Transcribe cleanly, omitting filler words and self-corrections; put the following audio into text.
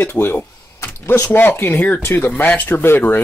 Fifth wheel. Let's walk in here to the master bedroom.